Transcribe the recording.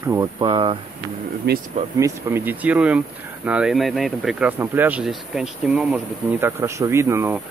Вот, вместе помедитируем на этом прекрасном пляже. Здесь, конечно, темно, может быть, не так хорошо видно, но